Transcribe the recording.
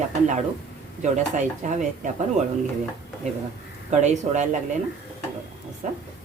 आपण लाडू जेवढ्या साईजचे हवे ते आपण वळून घेऊया. हे बघा, कढई सोडायला लागले ना, हे बघा असं.